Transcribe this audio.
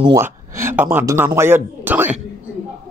Noa ama ade no ano ayɛ dene.